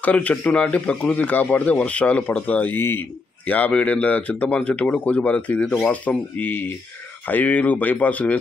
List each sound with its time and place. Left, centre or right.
0.0 s speech: centre